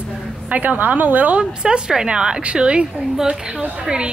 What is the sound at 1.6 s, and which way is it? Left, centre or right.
A woman's voice, right.